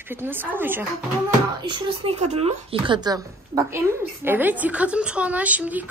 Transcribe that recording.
Pipeti nasıl koyacağım? Kapağını şurasını yıkadın mı? Yıkadım. Bak emin misin? Evet yıkadım Tuana. Şimdi.